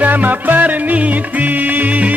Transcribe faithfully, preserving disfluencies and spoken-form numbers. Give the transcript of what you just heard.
Άμα απ' αρνηθείς.